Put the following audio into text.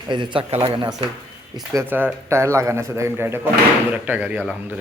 এই যে চাক্কা লাগানো আছে, স্পেয়ার টায়ার লাগানো আছে। দেখেন গাড়িটা কত সুন্দর একটা গাড়ি, আলহামদুলিল্লাহ।